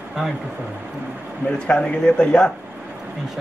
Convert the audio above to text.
हाँ, 24। मिर्च खाने के लिए तैयार?